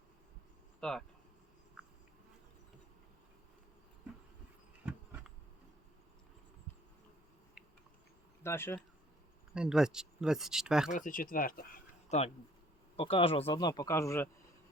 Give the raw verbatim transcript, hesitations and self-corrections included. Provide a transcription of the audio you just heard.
Так. Дальше. двадцять четверта. двадцять четверта. Так, покажу, заодно покажу вже.